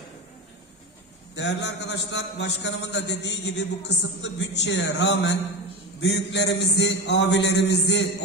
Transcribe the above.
Değerli arkadaşlar, başkanımın da dediği gibi bu kısıtlı bütçeye rağmen büyüklerimizi, abilerimizi,